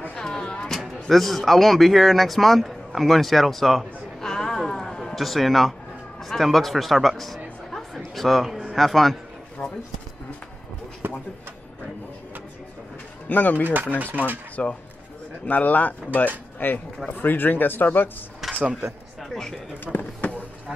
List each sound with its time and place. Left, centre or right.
0.1 s a sound: centre
0.7 s speech: centre
4.3 s a sound: centre
5.2 s speech: centre
9.6 s speech: left
11.0 s a sound: right
13.3 s speech: left
14.0 s speech: right
14.5 s speech: left
18.6 s speech: right
19.2 s speech: centre
19.8 s speech: left